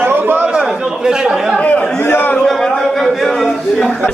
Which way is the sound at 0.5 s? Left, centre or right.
Centre.